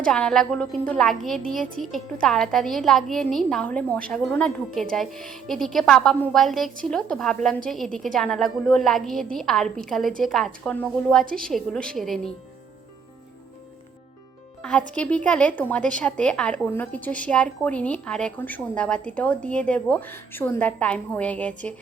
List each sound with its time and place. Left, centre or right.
0.0 s speech: centre
14.6 s speech: centre